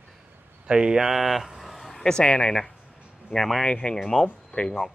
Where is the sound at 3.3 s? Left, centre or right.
Centre.